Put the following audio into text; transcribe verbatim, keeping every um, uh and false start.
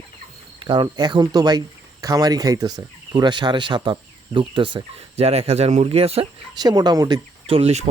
কারণ এখন তো ভাই খামারি খাইতেছে, পুরা সাড়ে সাত আট ঢুকতেছে। যার এক হাজার মুরগি আছে সে মোটামুটি চল্লিশ।